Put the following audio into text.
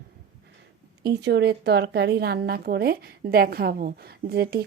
ইঁচড়ের তরকারি রান্না করে দেখাবো, যেটি।